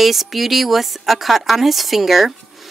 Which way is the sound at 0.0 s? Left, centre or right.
Centre.